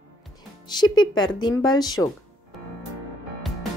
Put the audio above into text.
și piper din belșug.